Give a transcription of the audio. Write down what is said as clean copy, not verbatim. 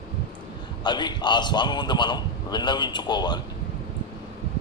అవి ఆ స్వామి ముందు మనం విన్నవించుకోవాలి.